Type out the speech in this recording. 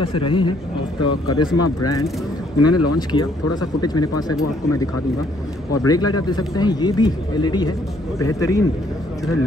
से रहे हैं of the Karizma brand, उन्होंने लॉन्च किया। थोड़ा सा फुटेज मेरे पास है, वो आपको मैं दिखा दूंगा। और ब्रेक लाइट आप देख सकते हैं, ये भी LED है, बेहतरीन जो है।